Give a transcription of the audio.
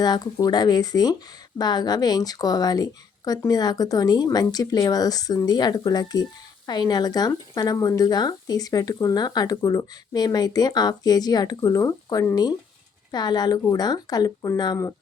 ఆకు కూడా వేసి బాగా వేయించుకోవాలి. కొత్తిమీర ఆకుతోని మంచి ఫ్లేవర్ వస్తుంది అటుకులకి. ఫైనల్గా మనం ముందుగా తీసి పెట్టుకున్న అటుకులు, మేమైతే హాఫ్ కేజీ అటుకులు కొన్ని పేలాలు కూడా కలుపుకున్నాము.